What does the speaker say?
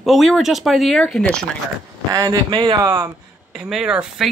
Well, we were just by the air conditioner, and it made our face.